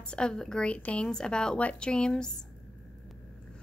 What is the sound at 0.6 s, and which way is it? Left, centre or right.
A woman's voice, left.